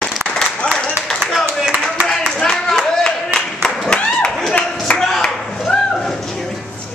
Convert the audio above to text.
All right, let's go, baby. I'm ready. Rock, baby. Give it up, trout.